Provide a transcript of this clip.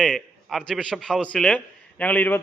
Arch bishop ഹൗസിൽ ഞങ്ങൾ.